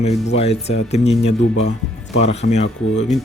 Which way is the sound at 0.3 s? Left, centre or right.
Centre.